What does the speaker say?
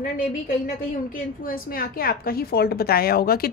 ने भी कहीं ना कहीं उनके इन्फ्लुएंस में आके आपका ही फॉल्ट बताया होगा कि।